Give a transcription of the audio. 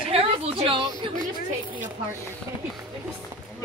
Terrible joke. We're just taking apart your cake.